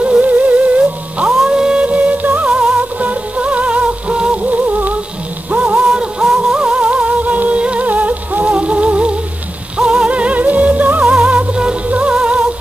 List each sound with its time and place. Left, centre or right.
0.0 s music: right
1.5 s music: right
1.9 s music: right
2.4 s music: right
2.8 s music: right
4.5 s music: right
5.9 s music: right
6.8 s music: right